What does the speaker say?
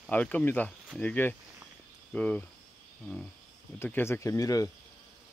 알 겁니다. 이게 어떻게 해서 개미를.